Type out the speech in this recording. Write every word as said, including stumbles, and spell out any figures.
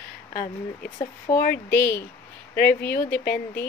Um, it's a four-day review depending.